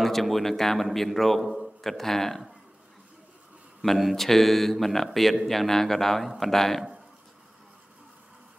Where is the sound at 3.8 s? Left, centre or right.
Centre.